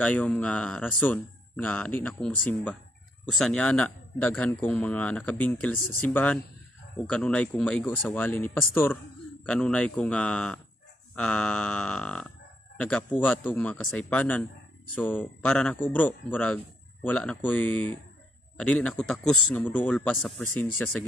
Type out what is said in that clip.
Kayo mga rason nga di na ko mosimba. Usa niana, daghan kong mga nakabingkil sa simbahan ug kanunay kong maigo sa wali ni pastor, kanunay ko nga nagapuhat og mga kasaypanan. So para nako, bro, murag wala na ko'y dili na ko takos nga moduol pa sa presensya sa.